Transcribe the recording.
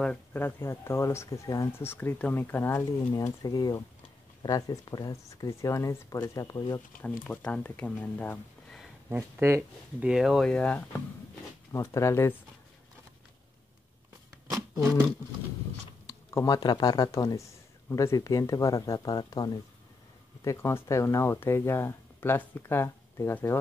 Gracias a todos los que se han suscrito a mi canal y me han seguido. Gracias por esas suscripciones, por ese apoyo tan importante que me han dado. En este video voy a mostrarles cómo atrapar ratones, un recipiente para atrapar ratones. Este consta de una botella plástica de gaseosa.